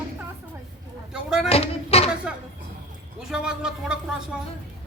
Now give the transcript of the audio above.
तेवढं नाही, थोडस उजव्या बाजूला थोडं क्रॉस व्हा.